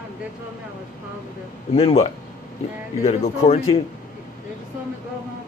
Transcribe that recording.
They told me I was positive. And then what? You got to go quarantine? They just told me go home.